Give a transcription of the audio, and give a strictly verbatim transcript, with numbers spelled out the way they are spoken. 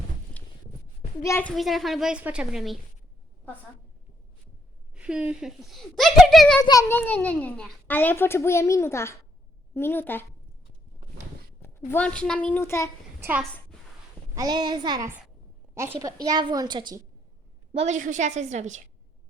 Biorę twój telefon, bo jest potrzebny mi. Po co? Nie, nie, nie, nie, nie, nie. Ale ja potrzebuję minuta. Minutę. Włącz na minutę czas. Ale zaraz. Ja, ci po- ja włączę ci. Bo będziesz musiała coś zrobić.